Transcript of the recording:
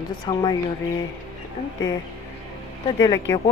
ཚོ་ཚང་མ་ཡོད་རེད། དེ་ད་དེ་ལ་རྒྱལ་སྒོ།